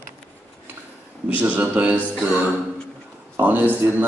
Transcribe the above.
Myślę, że to jest, on jest jedna.